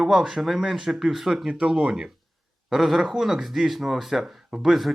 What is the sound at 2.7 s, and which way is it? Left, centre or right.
Speech, centre.